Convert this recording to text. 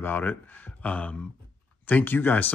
About it. Thank you guys.